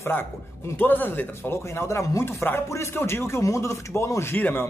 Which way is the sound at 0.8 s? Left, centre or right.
Left.